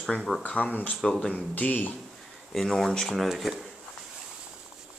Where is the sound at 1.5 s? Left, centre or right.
Left.